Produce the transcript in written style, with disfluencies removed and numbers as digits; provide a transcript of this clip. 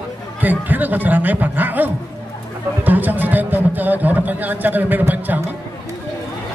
Kéngkén aku cara ngaé panak, oh. Tuh, cang sedang jawab pertanyaan cang ke mémé pancang.